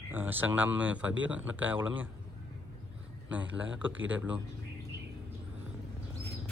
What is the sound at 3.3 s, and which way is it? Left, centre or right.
Speech, centre.